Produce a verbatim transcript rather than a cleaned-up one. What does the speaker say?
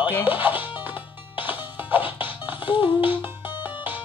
Oke. Uh.